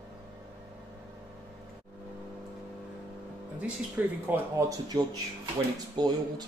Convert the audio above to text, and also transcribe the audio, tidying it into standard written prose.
And this is proving quite hard to judge when it's boiled.